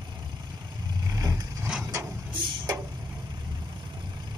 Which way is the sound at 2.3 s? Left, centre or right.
Right.